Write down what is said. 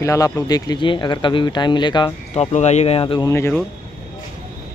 फिलहाल आप लोग देख लीजिए, अगर कभी भी टाइम मिलेगा तो आप लोग आइएगा यहाँ पे घूमने ज़रूर।